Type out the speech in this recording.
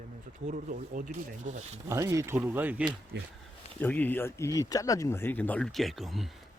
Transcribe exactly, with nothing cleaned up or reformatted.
되면서 도로를 어- 어디로 낸 것 같은데? 아니, 이 도로가 이게 예. 여기 이게 잘라진 거예요. 이게 넓게끔.